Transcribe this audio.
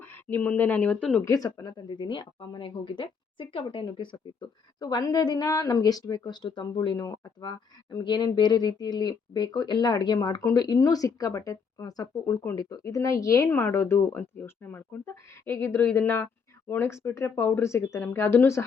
ನಿಮ್ಮ ಮುಂದೆ ನಾನಿವತ್ತು ನುಗ್ಗೆ ಸೊಪ್ಪನ್ನು ತಂದಿದ್ದೀನಿ. ಅಪ್ಪ ಮನೆಗೆ ಹೋಗಿದ್ದೆ, ಸಿಕ್ಕಾಪಟ್ಟೆ ನುಗ್ಗೆ ಸೊಪ್ಪಿತ್ತು. ಸೊ ಒಂದೇ ದಿನ ನಮ್ಗೆ ಎಷ್ಟು ಬೇಕೋ ಅಷ್ಟು ತಂಬುಳಿನೋ ಅಥವಾ ನಮಗೇನೇನು ಬೇರೆ ರೀತಿಯಲ್ಲಿ ಬೇಕೋ ಎಲ್ಲ ಅಡುಗೆ ಮಾಡಿಕೊಂಡು ಇನ್ನೂ ಸಿಕ್ಕಾಪಟ್ಟೆ ಸೊಪ್ಪು ಉಳ್ಕೊಂಡಿತ್ತು. ಇದನ್ನು ಏನು ಮಾಡೋದು ಅಂತ ಯೋಚನೆ ಮಾಡ್ಕೊತ ಹೇಗಿದ್ದರು ಇದನ್ನು ಒಣಗಿಸ್ಬಿಟ್ರೆ ಪೌಡ್ರ್ ಸಿಗುತ್ತೆ ನಮಗೆ, ಅದನ್ನು ಸಹ.